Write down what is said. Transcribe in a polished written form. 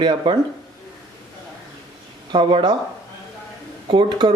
आपण हा वडा कोट करू.